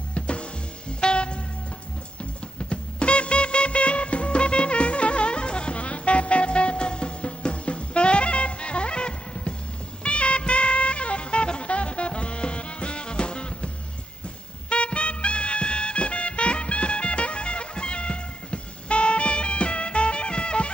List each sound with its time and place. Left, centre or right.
0.1 s music: left
2.7 s music: left
14.7 s music: left